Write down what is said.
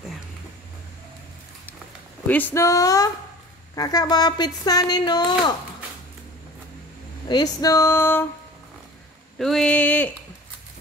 Wisnu, kakak bawa pizza nih, Nu. Wisnu, Dwi.